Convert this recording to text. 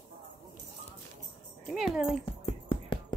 Come here, Lily.